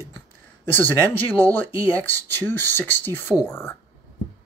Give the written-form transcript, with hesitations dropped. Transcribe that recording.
This is an MG Lola EX264.